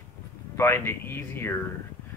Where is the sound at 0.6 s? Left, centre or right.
Left.